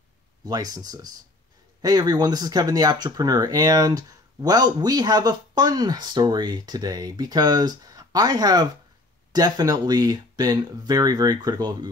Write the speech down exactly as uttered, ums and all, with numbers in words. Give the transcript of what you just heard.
Licenses. Hey everyone, this is Kevin the Apptrepreneur, and well, we have a fun story today because I have definitely been very, very critical of